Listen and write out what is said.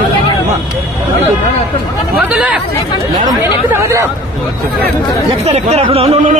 ఎక్కుతారు.